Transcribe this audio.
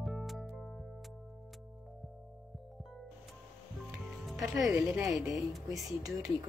Parlare dell'Eneide in questi giorni.